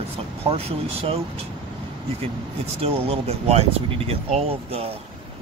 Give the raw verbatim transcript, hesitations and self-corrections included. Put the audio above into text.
It's like partially soaked. You can, it's still a little bit white, so we need to get all of the